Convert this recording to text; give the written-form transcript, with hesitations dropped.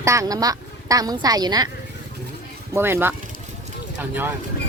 ຕ່າງນຳบ่ ຕ່າງมึงใส่อยู่นะ บ่แม่นบ่ ทางย้อย